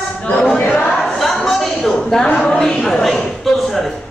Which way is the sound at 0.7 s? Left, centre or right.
Centre.